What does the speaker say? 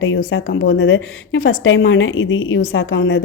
Use ആക്കാൻ പോകുന്നത്. ഞാൻ ഫസ്റ്റ് ടൈമാണ് ഇത് യൂസ് ആക്കാവുന്നത്.